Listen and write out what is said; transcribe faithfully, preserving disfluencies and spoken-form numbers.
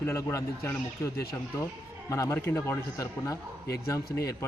పిల్లలకు కూడా అందించాలనే ముఖ్య ఉద్దేశంతో మన అమరకిండ ఫౌండేషన్ తరపున ఈ ఎగ్జామ్స్ని ఏర్పాటు.